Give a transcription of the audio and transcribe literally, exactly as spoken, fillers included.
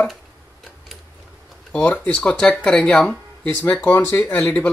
और इसको चेक करेंगे हम, इसमें कौन सी L E D bulb.